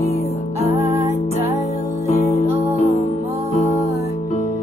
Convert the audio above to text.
I die a little more.